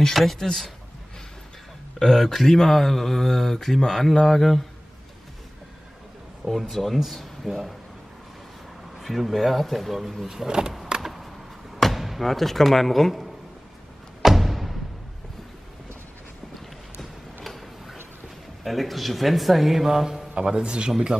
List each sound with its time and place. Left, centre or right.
0.1 s speech: centre
2.0 s speech: centre
6.7 s speech: centre
9.0 s speech: centre
10.2 s speech: centre
11.0 s basketball bounce: centre
14.2 s music: centre
17.0 s a sound: centre
18.6 s speech: centre
20.3 s a man's voice: right